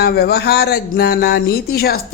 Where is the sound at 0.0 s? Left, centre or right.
Left.